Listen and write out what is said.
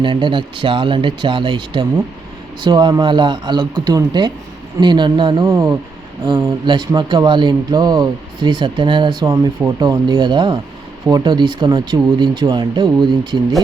అంటే నాకు చాలా అంటే చాలా ఇష్టము. సో ఆమె అలా అలుకుతుంటే నేను అన్నాను, లక్ష్మక్క వాళ్ళ ఇంట్లో శ్రీ సత్యనారాయణ స్వామి ఫోటో ఉంది కదా, ఫోటో తీసుకొని వచ్చి ఊదించు అంటే ఊదించింది.